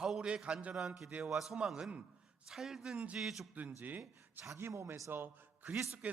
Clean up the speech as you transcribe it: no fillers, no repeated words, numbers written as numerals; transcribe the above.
바울의 간절한 기대와 소망은 살든지 죽든지 자기 몸에서 그리스도께서